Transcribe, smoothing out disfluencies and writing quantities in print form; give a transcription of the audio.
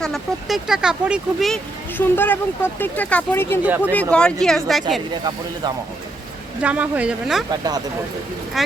প্রত্যেকটা কাপড়ই খুবই সুন্দর এবং প্রত্যেকটা কাপড়ই কিন্তু খুবই গর্জিয়াস। দেখেন কাপড় হলে জামা হবে, জামা হয়ে যাবে না, হাতে পড়বে।